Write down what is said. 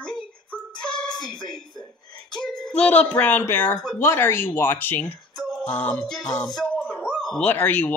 Me for tax evasion. Kids, Little Brown Bear, what are you watching? What are you